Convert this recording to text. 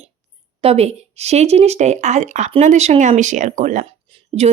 তবে সেই জিনিসটাই আজ আপনাদের সঙ্গে আমি শেয়ার করলাম।